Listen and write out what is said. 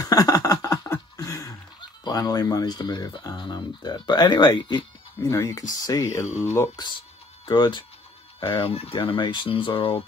Finally managed to move and I'm dead. But anyway, you know, you can see it looks good. The animations are all